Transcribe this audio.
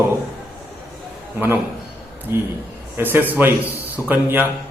మనం ఈ ఎస్ఎస్వై సుకన్య.